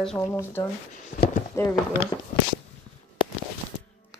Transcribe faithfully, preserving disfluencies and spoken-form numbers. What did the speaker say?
It's almost done. There we go.